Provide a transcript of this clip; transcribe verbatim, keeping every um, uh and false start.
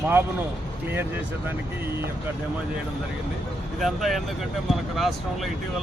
మాబును clear చేసేదానికి ఈ యొక్క డెమో చేయడం జరిగింది. ఇదంతా ఎందుకంటే మనకు రాష్ట్రంలో ఇటీవల.